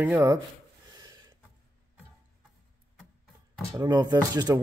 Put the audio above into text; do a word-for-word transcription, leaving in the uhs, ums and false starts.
Up. I don't know if that's just a